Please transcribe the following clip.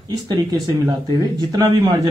इस तरीके से मिलाते हुए जितना भी मार्जिन।